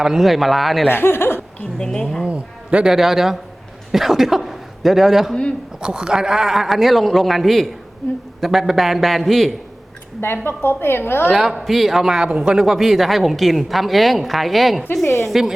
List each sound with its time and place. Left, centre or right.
0.0 s a man's voice: centre
0.9 s speech: left
1.8 s speech: centre
2.2 s speech: right
2.8 s a man's voice: centre
10.2 s a woman's voice: left
11.3 s a man's voice: centre